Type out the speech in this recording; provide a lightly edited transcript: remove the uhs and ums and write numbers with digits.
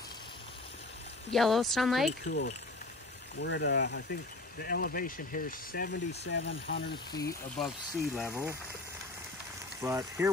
Yellowstone Lake. Pretty cool. We're at, I think the elevation here is 7,700 feet above sea level. But here